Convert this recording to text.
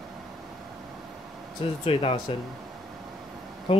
这是最大声。通。